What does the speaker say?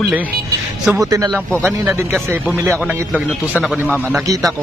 Huli. So buti na lang po, kanina din kasi bumili ako ng itlog, inutusan ako ni mama. Nakita ko.